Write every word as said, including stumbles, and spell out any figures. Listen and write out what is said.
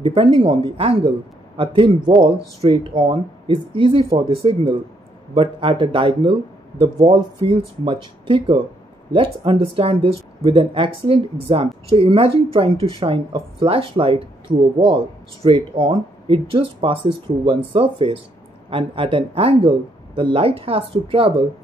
Depending on the angle. A thin wall straight on is easy for the signal, but at a diagonal, the wall feels much thicker. Let's understand this with an excellent example. So imagine trying to shine a flashlight through a wall. Straight on, it just passes through one surface, and at an angle, the light has to travel